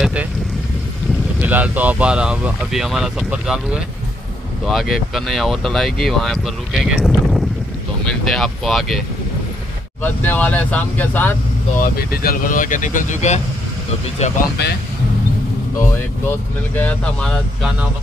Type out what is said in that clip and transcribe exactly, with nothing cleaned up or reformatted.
थे। तो फिलहाल तो अब अब अभी हमारा सफ़र चालू है, तो आगे कन्हैया होटल आएगी, वहाँ पर रुकेंगे। तो मिलते हैं आपको आगे। बजने वाले शाम के साथ। तो अभी डीजल भरवा के निकल चुके हैं। तो पीछे पंप है, तो एक दोस्त मिल गया था महाराज काना।